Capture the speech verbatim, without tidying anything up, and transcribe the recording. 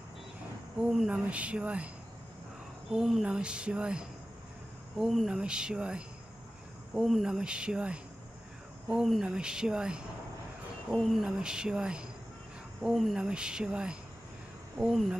ওম নমঃ শিবায়, ওম নমঃ শিবায়, ওম নমঃ শিবায়, ওম নমঃ শিবায়, ওম নমঃ শিবায়, ওম নমঃ শিবায়, ওম নমঃ শিবায়, ওম নমঃ।